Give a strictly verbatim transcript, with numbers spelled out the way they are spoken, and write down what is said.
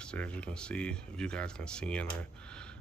As you can see, if you guys can see in there.